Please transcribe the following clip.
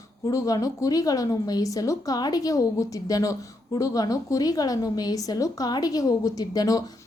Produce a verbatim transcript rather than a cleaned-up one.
ಹುಡುಗನು ಕುರಿಗಳನ್ನು ಮೇಯಿಸಲು ಕಾಡಿಗೆ ಹೋಗುತ್ತಿದ್ದನು. ಹುಡುಗನು ಕುರಿಗಳನ್ನು ಮೇಯಿಸಲು ಕಾಡಿಗೆ ಹೋಗುತ್ತಿದ್ದನು.